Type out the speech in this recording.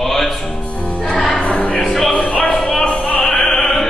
Is your cart for hire?